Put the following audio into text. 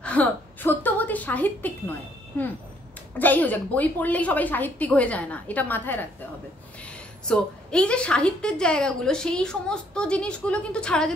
সত্যবতী সাহিত্যিক নয়। যাই হোক যাক, বই পড়লেই সবাই সাহিত্যিক হয়ে যায় না, এটা মাথায় রাখতে হবে। সো এই যে সাহিত্যের জায়গাগুলো, সেই সমস্ত জিনিসগুলো কিন্তু ছাড়া।